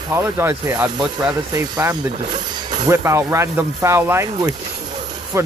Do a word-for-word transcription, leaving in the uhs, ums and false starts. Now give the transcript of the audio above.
Apologize here. I'd much rather say fam than just whip out random foul language for